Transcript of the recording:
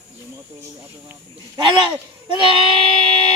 Hindi makatulog ako nga ako. Aray! Aray!